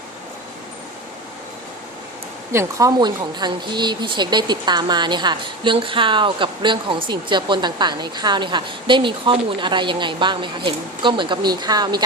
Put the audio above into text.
อย่างข้อมูลของทางที่พี่เช็คได้ติดตามมาเนี่ยค่ะเรื่องข้าวกับเรื่องของสิ่งเจือปนต่างๆในข้าวเนี่ยค่ะได้มีข้อมูลอะไรยังไงบ้างไหมคะเห็นก็เหมือนกับมีข้าวมี